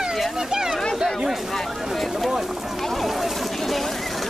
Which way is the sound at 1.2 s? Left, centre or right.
Centre.